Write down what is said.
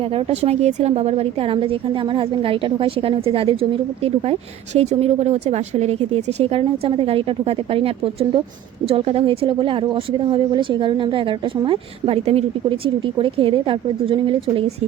11টার সময় গিয়েছিলাম বাবার বাড়িতে। আর আমরা যেখান দিয়ে আমার হাজব্যান্ড গাড়িটা ঢোকায় সেখানে হচ্ছে যাদের জমির উপর দিয়ে ঢোকায় সেই জমির উপরে হচ্ছে বাঁশ ফেলে রেখে দিয়েছে, সেই কারণে হচ্ছে আমাদের গাড়িটা ঢোকাতে পারিনি। আর প্রচণ্ড জলকাদা হয়েছিল বলে আরও অসুবিধা হবে বলে সেই কারণে আমরা 11টার সময় বাড়িতে আমি রুটি করেছি, রুটি করে খেয়ে দিয়ে তারপরে দুজনে মিলে চলে গেছি।